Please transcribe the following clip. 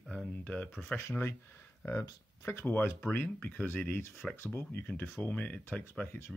and professionally. FlexiBLE Y is brilliant because it is flexible. You can deform it, it takes back its